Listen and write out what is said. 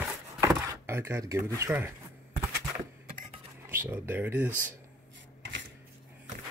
I got to give it a try. So there it is.